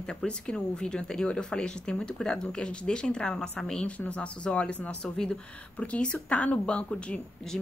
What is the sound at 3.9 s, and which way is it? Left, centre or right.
Speech, left.